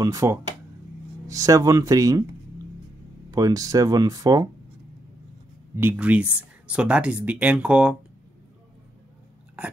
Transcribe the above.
4 73.74 degrees. So that is the angle.